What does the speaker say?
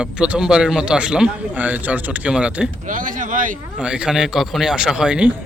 প্রথমবারের মতো আসলাম চর চটকিমারাতে। এখানে কখনোই আসা হয়নি।